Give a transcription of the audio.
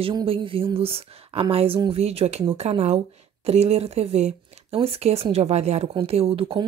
Sejam bem-vindos a mais um vídeo aqui no canal Thriller TV. Não esqueçam de avaliar o conteúdo com